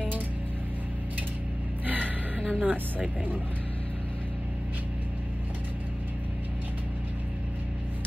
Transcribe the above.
And I'm not sleeping.